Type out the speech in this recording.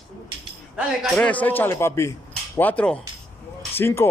Dale, 3, échale, papi. 4, 5.